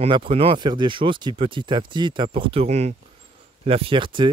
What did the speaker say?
En apprenant à faire des choses qui petit à petit t'apporteront la fierté.